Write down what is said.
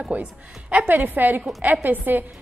Coisa. É periférico, é PC,